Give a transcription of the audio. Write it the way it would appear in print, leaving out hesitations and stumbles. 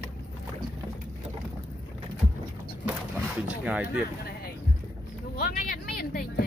បាក់ទិញឆ្ងាយទៀត រាល់ថ្ងៃអត់មានទេ។